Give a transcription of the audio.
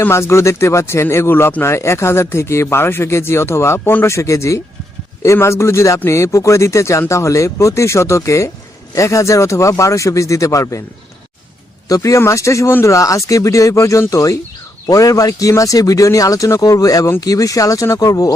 মাছগুলো দেখতে পাচ্ছেন, এগুলো আপনার 1000 থেকে 1200 কেজি অথবা 1500 কেজি। এই মাছগুলো যদি আপনি পুকুরে দিতে চান তাহলে প্রতি শতকে 1000 অথবা 1200 পিস দিতে পারবেন। তো প্রিয় মাছ চাষি বন্ধুরা, আজকে ভিডিও এই পর্যন্তই। পরের বার কি মাছের ভিডিও নিয়ে আলোচনা করব এবং কি বিষয়ে আলোচনা করব।